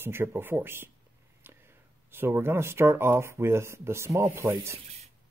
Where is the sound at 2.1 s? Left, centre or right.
Right.